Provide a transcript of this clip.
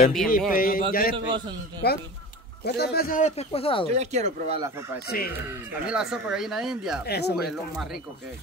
Bien, bien. ¿Cuántas veces has pescuezado? Yo ya quiero probar la sopa de Sí. A mí la sopa de gallina india es lo más rico que.